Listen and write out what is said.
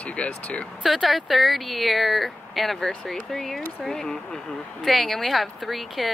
To you guys too. So it's our third year anniversary. 3 years, right? Dang, and we have 3 kids.